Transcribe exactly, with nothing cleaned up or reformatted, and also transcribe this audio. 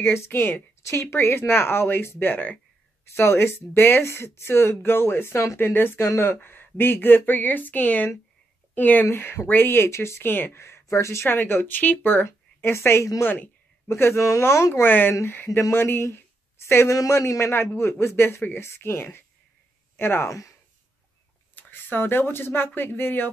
Your skin. Cheaper is not always better. So it's best to go with something that's gonna be good for your skin and radiate your skin versus trying to go cheaper and save money. Because in the long run, the money, saving the money may not be what's best for your skin at all. So that was just my quick video.